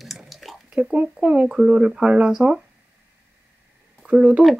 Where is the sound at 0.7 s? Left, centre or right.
Centre.